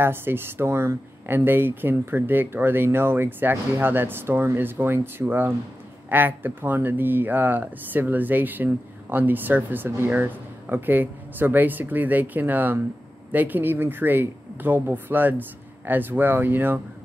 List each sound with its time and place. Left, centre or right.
0.0 s speech: right